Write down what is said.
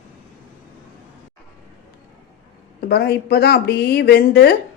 பாருங்க, இப்போ தான் அப்படியே வெந்து.